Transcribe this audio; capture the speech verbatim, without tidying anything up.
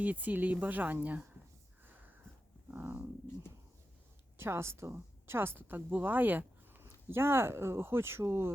Цілі і бажання. Часто, часто так буває. Я хочу.